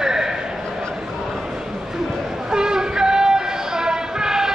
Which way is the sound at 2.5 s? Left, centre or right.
Centre.